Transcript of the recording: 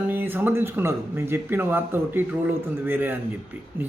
సమర్థించుకున్నారు, మేము చెప్పిన వార్త ఒకటి ట్రోల్ అవుతుంది వేరే అని చెప్పి.